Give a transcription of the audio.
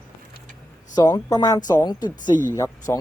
2ประมาณ 2.4 ครับ